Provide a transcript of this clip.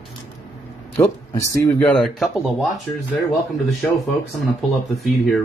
Oh, I see we've got a couple of watchers there. Welcome to the show, folks. I'm going to pull up the feed here